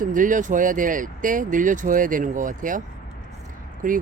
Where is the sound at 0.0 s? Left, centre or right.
Right.